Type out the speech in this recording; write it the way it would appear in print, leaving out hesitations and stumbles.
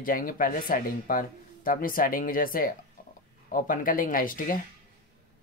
जाएंगे पहले सेटिंग पर, तो अपनी सेटिंग जैसे ओपन कर लेंगे गाइस, ठीक है।